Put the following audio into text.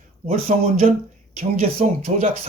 월성원전 경제성 조작.